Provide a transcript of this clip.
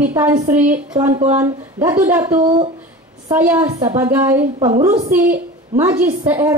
Tan Sri, tuan-tuan, datu-datu, saya sebagai pengerusi Majlis Daerah.